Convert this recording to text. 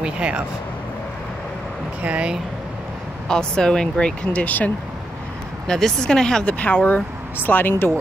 We have. Okay, also in great condition. Now this is going to have the power sliding door.